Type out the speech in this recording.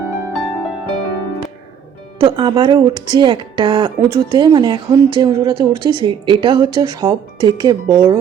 তো আবারও উঠছি একটা উঁচুতে, মানে এখন যে উঁচুটাতে উঠছি এটা হচ্ছে সব থেকে বড়।